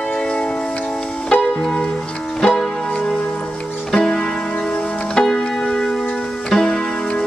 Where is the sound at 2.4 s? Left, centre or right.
Centre.